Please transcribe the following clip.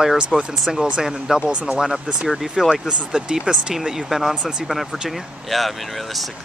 Players both in singles and in doubles in the lineup this year. Do you feel like this is the deepest team that you've been on since you've been at Virginia? Yeah, I mean, realistically,